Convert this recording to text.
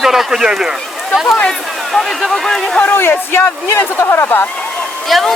Roku nie wiem. To powiedz, że w ogóle nie chorujesz. Ja nie wiem, co to choroba. Ja w